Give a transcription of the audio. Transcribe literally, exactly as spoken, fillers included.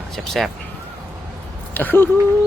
แซ่บๆ